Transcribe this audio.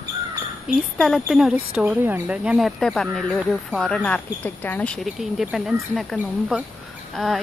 ഈ സ്ഥലത്തിനൊരു സ്റ്റോറിയുണ്ട്. ഞാൻ നേരത്തെ പറഞ്ഞില്ലേ, ഒരു ഫോറിൻ ആർക്കിടെക്റ്റാണ്. ശരിക്കും ഇൻഡിപെൻഡൻസിനൊക്കെ മുമ്പ്.